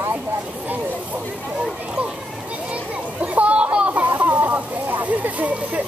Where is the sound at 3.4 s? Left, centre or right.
Centre.